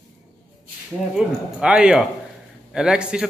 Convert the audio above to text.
Aí, ó. Eletricista.